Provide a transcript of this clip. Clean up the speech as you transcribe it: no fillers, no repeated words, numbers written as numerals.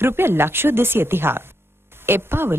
රුපියල් ලක්ෂ 230ක්. එප්පාවල.